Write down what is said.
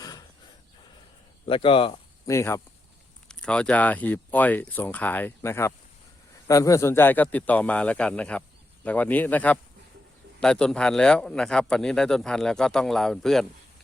แล้วก็นี่ครับ เขาจะหีบอ้อยส่งขายนะครับ ถ้าเพื่อนสนใจก็ติดต่อมาแล้วกันนะครับ แล้ววันนี้นะครับ ได้ต้นพันธุ์แล้วนะครับ วันนี้ได้ต้นพันธุ์แล้วก็ต้องลาเพื่อน